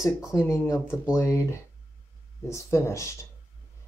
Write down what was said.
Basic cleaning of the blade is finished.